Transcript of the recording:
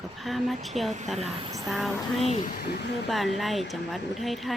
ก็พามาเที่ยวตลาดซาวไฮ อำเภอบ้านไร่ จังหวัดอุทัยธา